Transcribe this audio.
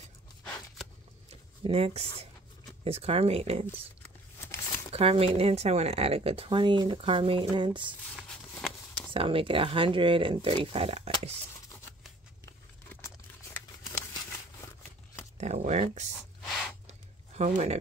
Next is car maintenance. Car maintenance, I want to add a good 20 into car maintenance. So I'll make it $135. That works. Home renovation.